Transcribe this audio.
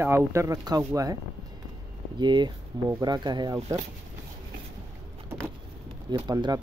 Outer रखा हुआ है, ये मोगरा का है आउटर, ये 15।